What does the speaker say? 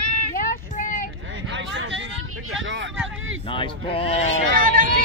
Yes, Ray. Nice ball.